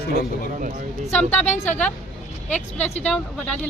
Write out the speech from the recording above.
શું નામ તમારું? Samtaben Sagar, ex president, Vadali.